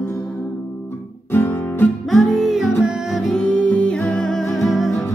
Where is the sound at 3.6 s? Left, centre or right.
Centre.